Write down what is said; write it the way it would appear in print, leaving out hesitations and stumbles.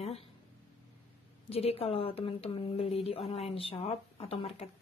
Jadi kalau teman-teman beli di online shop atau marketplace.